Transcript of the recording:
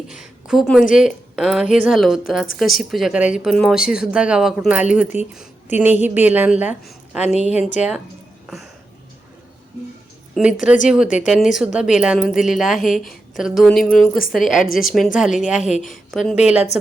खूप म्हणजे हे झालं होतं आज कशी पूजा करायची. पण मावशीसुद्धा गावाकडून आली होती, तिनेही बेल आणला आणि ह्यांच्या मित्र जे होते त्यांनीसुद्धा बेल आणून दिलेला आहे. तर दोन्ही मिळून कसं तरी ॲडजस्टमेंट झालेली आहे. पण बेलाचं.